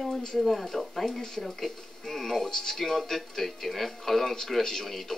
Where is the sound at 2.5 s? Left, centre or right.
Centre.